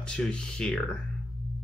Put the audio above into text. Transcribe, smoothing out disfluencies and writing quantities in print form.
To here.